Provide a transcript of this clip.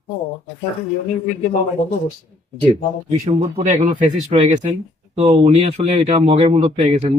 জি। বিশ্বম্ভরপুরে এখনো ফ্যাসিস্ট রয়ে গেছেন, তো উনি আসলে এটা মগের মূল্য পেয়ে গেছেন।